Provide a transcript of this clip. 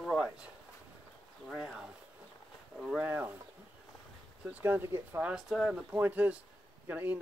Right, round, around. So it's going to get faster, and the point is you're going to end